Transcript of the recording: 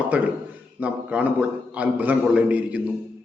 വാർത്തകൾ നാം കാണുമ്പോൾ അത്ഭുതം കൊള്ളേണ്ടിയിരിക്കുന്നു.